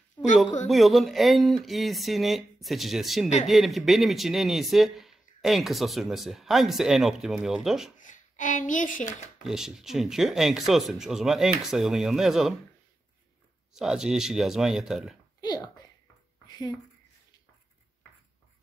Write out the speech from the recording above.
Bu yolun en iyisini seçeceğiz. Şimdi diyelim ki benim için en iyisi en kısa sürmesi. Hangisi en optimum yoldur? Yeşil. Yeşil. Çünkü en kısa o sürmüş. O zaman en kısa yolun yanına yazalım. Sadece yeşil yazman yeterli. Yok.